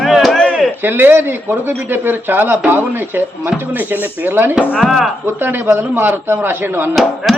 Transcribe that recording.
చెల్లే నీ కొడుకు బిడ్డ పేరు చాలా బాగున్నాయి, మంచిగున్నాయి చెల్లె పేర్లని ఉత్తరాన్ని బదులు మారుతాం రాసిండు అన్న.